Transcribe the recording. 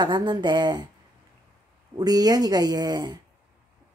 갔는데 우리 연이가 예.